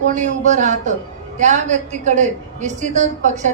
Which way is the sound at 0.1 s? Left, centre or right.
Right.